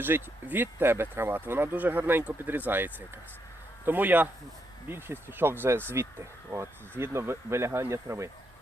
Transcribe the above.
Лежить від тебе трава, то вона дуже гарненько підрізається якраз. Тому я більшість йшов вже звідти, от, згідно вилягання трави.